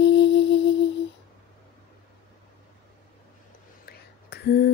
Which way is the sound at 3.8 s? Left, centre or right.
Left.